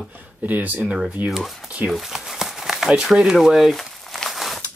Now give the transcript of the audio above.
It is in the review queue. I traded away